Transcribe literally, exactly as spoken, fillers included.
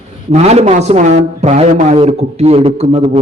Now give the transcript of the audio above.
നാല് മാസമായ പ്രായമായ ഒരു കുട്ടിയെ എടുക്കുന്നത്.